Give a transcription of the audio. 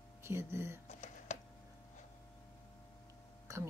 Kiedy